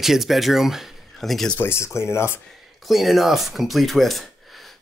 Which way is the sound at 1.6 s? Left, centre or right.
Left.